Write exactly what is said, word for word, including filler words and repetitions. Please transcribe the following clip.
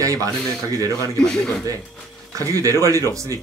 양이 많으면 가격이 내려가는 게 맞는 건데 가격이 내려갈 일이 없으니까.